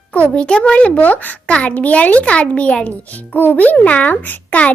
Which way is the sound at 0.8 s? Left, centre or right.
Left.